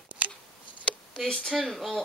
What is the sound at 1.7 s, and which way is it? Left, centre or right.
Speech, centre.